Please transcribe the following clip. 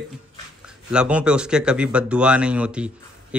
लबों पे उसके कभी बद्दुआ नहीं होती।